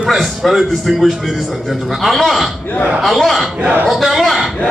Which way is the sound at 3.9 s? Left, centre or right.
Centre.